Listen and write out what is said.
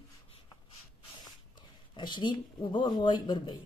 20 و power Y ب 40.